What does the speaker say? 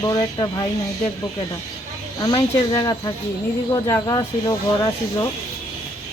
বড় একটা ভাই নাই, দেখবো কেডা? আর মানুষের জায়গা থাকি, নিজেকেও জায়গা ছিল, ঘর ছিল।